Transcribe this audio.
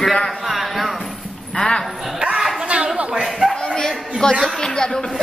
มะนาวหรือเปล่า เออมีก่อนจะกินอย่าดม